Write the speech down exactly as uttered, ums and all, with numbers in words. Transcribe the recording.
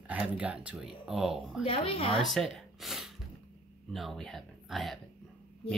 I haven't gotten to it yet. Oh my God. Yeah, we have. Narset? No, we haven't. I haven't. Yeah.